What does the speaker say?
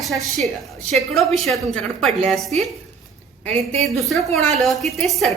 अशा शेकडो पिशव्या तुमच्याकडे पडल्या असतील आणि ते दुसरं कोण आलं की ते.